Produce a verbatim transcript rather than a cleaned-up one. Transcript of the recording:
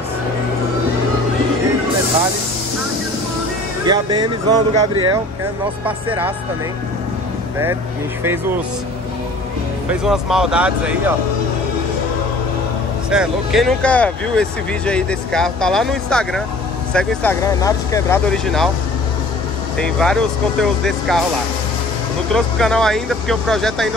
Cheio de detalhes. E a B Mzona do Gabriel, que é nosso parceiraço também, né? A gente fez uns... Fez umas maldades aí, ó. Cê é louco. Quem nunca viu esse vídeo aí desse carro, tá lá no Instagram. Segue o Instagram, Nave de Quebrada Original. Tem vários conteúdos desse carro lá. Não trouxe pro canal ainda, porque o projeto ainda